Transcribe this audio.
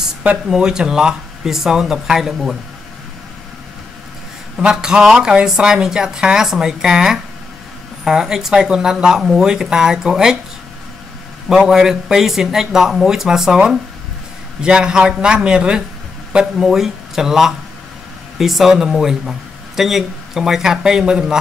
ពិតមួយចន្លោះពី0ទៅផាយលើ4។ លំហាត់ខក៏ឲ្យស្រាយបញ្ជាក់ថាសមីការ x ស្វ័យគុណ n ដក1កតាឲ្យកុស x បូកឲ្យឫស2 sin x ដក1ស្មើ0យ៉ាងហោចណាស់មានឫសពិតមួយចន្លោះពី0ទៅ1។ បាទអញ្ចឹងយើងកុំឲ្យខាតពេកមើលដំណោះ។